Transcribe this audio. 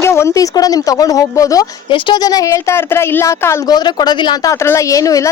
ಒಂದು ಪೀಸ್ ಕೂಡ ನಿಮ್ಗೆ ತಗೊಂಡು ಹೋಗ್ಬೋದು. ಎಷ್ಟೋ ಜನ ಹೇಳ್ತಾ ಇರ್ತಾರೆ, ಇಲ್ಲ ಅಕ್ಕ, ಅಲ್ಗೋದ್ರೆ ಕೊಡೋದಿಲ್ಲ ಅಂತ. ಆ ಥರ ಎಲ್ಲ ಏನೂ ಇಲ್ಲ.